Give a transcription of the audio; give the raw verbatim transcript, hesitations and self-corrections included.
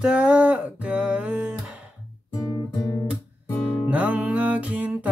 Tagal nang naghintay.